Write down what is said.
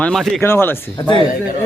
মানে মাটি এখানেও ভালো আছে।